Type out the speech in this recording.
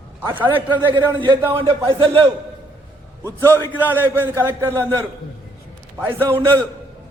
ఆ కలెక్టర్ దగ్గర ఏమైనా చేద్దామంటే పైసలు లేవు. ఉత్సవ విగ్రహాలు అయిపోయింది కలెక్టర్లు అందరూ, పైసా ఉండదు.